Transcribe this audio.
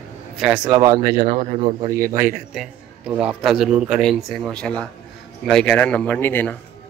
फैसलाबाद में जलांवाला रोड पर ये भाई रहते हैं, तो राब्ता ज़रूर करें इनसे। माशाल्लाह भाई कह रहा है नंबर नहीं देना।